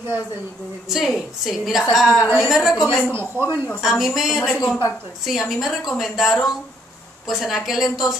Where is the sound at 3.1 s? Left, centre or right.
Right.